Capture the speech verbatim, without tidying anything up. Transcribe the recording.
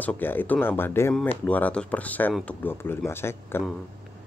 Masuk ya, itu nambah damage dua ratus persen untuk dua puluh lima second.